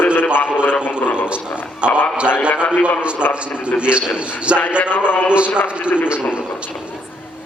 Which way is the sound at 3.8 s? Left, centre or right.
Right.